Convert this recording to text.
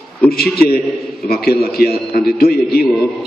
Určite vakerela kija ande dojekh jilo.